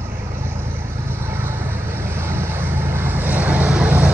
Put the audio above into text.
(no speech)